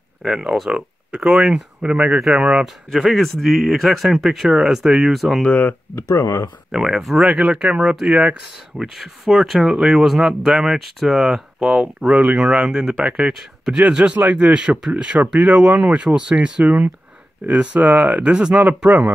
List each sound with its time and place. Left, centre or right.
0.2 s speech: centre
2.6 s speech: centre
5.4 s speech: left
5.9 s speech: left
6.7 s speech: centre
7.2 s speech: centre
8.7 s speech: centre
13.3 s speech: centre
13.7 s speech: centre
18.9 s speech: right